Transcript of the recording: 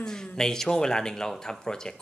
ในช่วงเวลาหนึ่งเราทำโปรเจกต์